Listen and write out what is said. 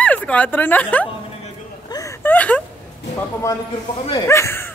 Alas 4 na. Papamanicure pa kami.